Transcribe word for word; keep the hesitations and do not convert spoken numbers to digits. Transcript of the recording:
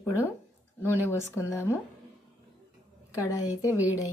ఇప్పుడు నూనె పోసుకుందాము. కడాయి అయితే వేడై.